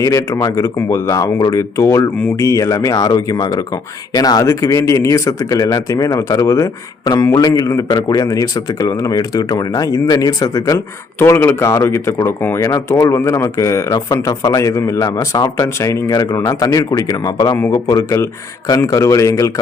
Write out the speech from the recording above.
நீரேற்றமாக இருக்கும்போது தான் அவங்களுடைய தோல், முடி எல்லாமே ஆரோக்கியமாக இருக்கும். ஏன்னா அதுக்கு வேண்டிய நீர் சத்துக்கள் எல்லாத்தையுமே நம்ம தருவது இப்போ நம்ம முள்ளங்கிலிருந்து பெறக்கூடிய அந்த நீர் சத்துக்கள் வந்து நம்ம எடுத்துக்கிட்டோம் அப்படின்னா இந்த நீர் சத்துக்கள் தோள்களுக்கு ஆரோக்கியத்தை கொடுக்கும். ஏன்னா தோல் வந்து நமக்கு ரஃப் அண்ட் டஃப்பெல்லாம் எதுவும் இல்லாமல் சாஃப்ட் அண்ட் ஷைனிங்காக இருக்கணும்னா தண்ணீர் குடிக்கணும். அப்போ தான் முகப்பொருட்கள், கண் கருவளையங்கள்,